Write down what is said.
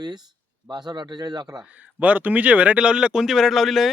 20 62 48 11. बरं, तुम्ही जे व्हेरायटी लावलेली आहे, कोणती व्हेरायटी लावलेली आहे?